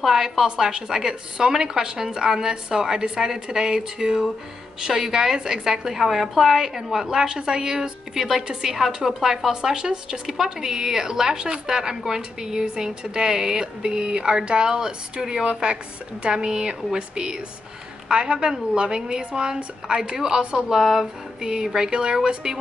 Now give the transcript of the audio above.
Apply false lashes. I get so many questions on this, so I decided today to show you guys exactly how I apply and what lashes I use. If you'd like to see how to apply false lashes, just keep watching. The lashes that I'm going to be using today, the Ardell Studio Effects Demi Wispies. I have been loving these ones. I do also love the regular wispy